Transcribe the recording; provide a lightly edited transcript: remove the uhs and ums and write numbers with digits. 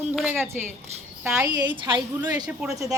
ধরে গেছে, তাই এই ছাইগুলো এসে পড়েছে।